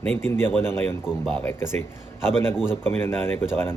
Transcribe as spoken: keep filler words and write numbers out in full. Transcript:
Naintindihan ko na ngayon kung bakit. Kasi habang nag-uusap kami ng nanay ko tsaka ng